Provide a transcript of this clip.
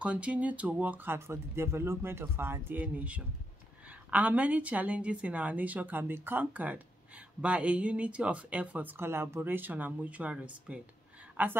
Continue to work hard for the development of our dear nation. Our many challenges in our nation can be conquered by a unity of efforts, collaboration, and mutual respect. As